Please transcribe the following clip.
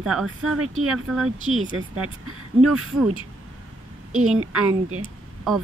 The authority of the Lord Jesus that no food in and of.